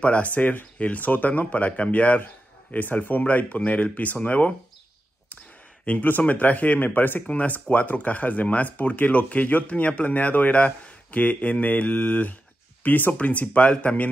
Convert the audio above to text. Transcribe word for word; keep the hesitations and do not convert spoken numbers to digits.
Para hacer el sótano, para cambiar esa alfombra y poner el piso nuevo. E incluso me traje, me parece que unas cuatro cajas de más, porque lo que yo tenía planeado era que en el piso principal también.